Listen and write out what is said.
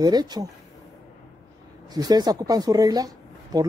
Derecho. Si ustedes ocupan su regla, por